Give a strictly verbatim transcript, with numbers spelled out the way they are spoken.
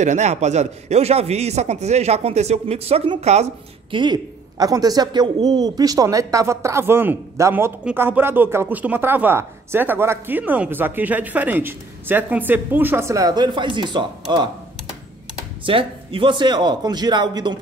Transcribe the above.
Né, rapaziada? Eu já vi isso acontecer, já aconteceu comigo, só que no caso que aconteceu é porque o, o pistonete tava travando da moto com carburador, que ela costuma travar, certo? Agora aqui não, pessoal, aqui já é diferente, certo? Quando você puxa o acelerador, ele faz isso, ó, ó, certo? E você, ó, quando girar o guidão